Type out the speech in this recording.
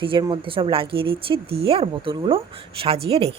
ফ্রিজের মধ্যে সব লাগিয়ে দিচ্ছি, দিয়ে আর বোতলগুলো সাজিয়ে রেখে।